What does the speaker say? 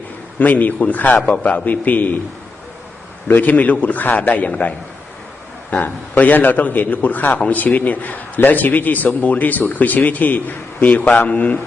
ไม่มีคุณค่าเปล่าๆปี้ๆโดยที่ไม่รู้คุณค่าได้อย่างไร เพราะฉะนั้นเราต้องเห็นคุณค่าของชีวิตเนี่ยแล้วชีวิตที่สมบูรณ์ที่สุดคือชีวิตที่มีความ